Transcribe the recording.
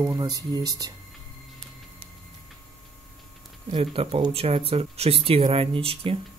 У нас есть, это получается шестиграннички.